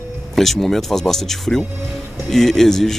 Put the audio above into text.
Neste momento faz bastante frio e exige